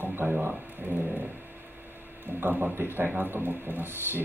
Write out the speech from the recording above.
今回は、もう頑張っていきたいなと思ってますし。